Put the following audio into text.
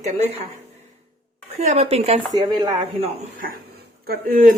กันเลยค่ะ เพื่อไม่เป็นการเสียเวลาพี่น้องค่ะ ก่อนอื่น